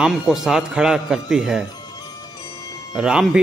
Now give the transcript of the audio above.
राम को साथ खड़ा करती है। राम भी।